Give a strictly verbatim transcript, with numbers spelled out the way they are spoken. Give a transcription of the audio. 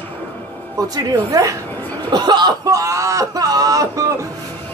落ちるよね。